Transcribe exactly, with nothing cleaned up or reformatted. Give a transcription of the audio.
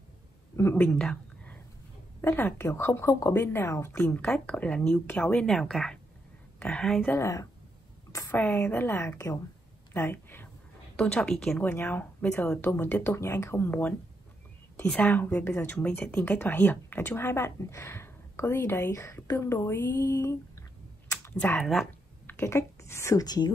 Bình đẳng, rất là kiểu không không có bên nào tìm cách gọi là níu kéo bên nào cả. Cả hai rất là fair, rất là kiểu đấy, tôn trọng ý kiến của nhau. Bây giờ tôi muốn tiếp tục nhưng anh không muốn thì sao? Vậy bây giờ chúng mình sẽ tìm cách thỏa hiệp. Nói chung hai bạn có gì đấy tương đối giả dặn cái cách xử trí.